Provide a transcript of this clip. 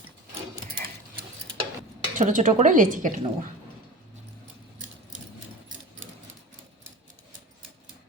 ছোটো ছোটো করে লেচি কেটে নেবো।